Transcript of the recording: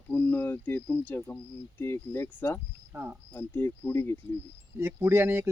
आपण ते तुमच्या कंपनी ते एक लेक्सा आणि ती एक पुडी घेतली होती. एक पुडी आणि एक.